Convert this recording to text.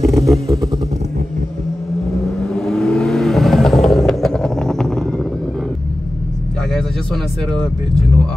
Yeah, guys, I just want to settle a bit, you know.